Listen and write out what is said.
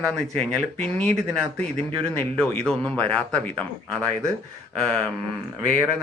എന്താണെന്ന് വെച്ച് കഴിഞ്ഞാൽ പിന്നീട് ഇതിനകത്ത് ഇതിന്റെ ഒരു നെല്ലോ ഇതൊന്നും വരാത്ത വിധം, അതായത് വേറെ.